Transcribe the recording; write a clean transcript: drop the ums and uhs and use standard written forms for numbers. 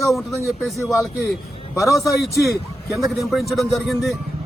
ఉంటుందని చెప్పేసి వాళ్ళకి భరోసా ఇచ్చి కిందకి దింపించడం జరిగింది.